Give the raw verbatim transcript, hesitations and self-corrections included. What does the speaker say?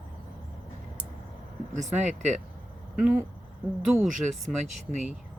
Ви знаєте, ну, дуже смачний.